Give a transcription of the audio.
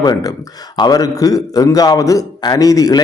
வேண்டும். அவருக்கு எங்காவது அநீதி.